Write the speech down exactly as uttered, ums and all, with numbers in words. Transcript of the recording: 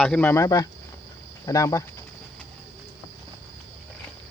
ขึ้นมาไหมไป ไปดังปะ